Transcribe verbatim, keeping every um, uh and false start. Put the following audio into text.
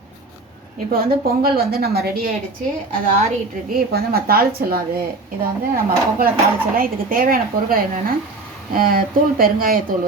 இப்போ வந்து பொங்கல் வந்து நம்ம ரெடி ஆகிடுச்சு. அது ஆறிக்கிட்டு இருக்கு. இப்போ வந்து நம்ம தாளிச்சிடலாம். அது இதை வந்து நம்ம பொங்கலை தாளிச்சிடலாம். இதுக்கு தேவையான பொருட்கள் என்னென்னா, தூள் பெருங்காயத்தூள்.